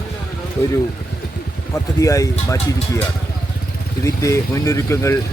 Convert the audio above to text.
ഒരു പദ്ധതിയായി മാറ്റിയിരിക്കുകയാണ്. ഇതിന്റെ മുന്നൊരുക്കങ്ങൾ.